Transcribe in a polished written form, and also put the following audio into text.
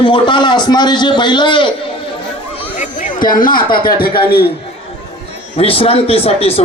मोटाला असणारे जे बैल आहेत त्यांना आता त्या ठिकाणी विश्रांतीसाठी.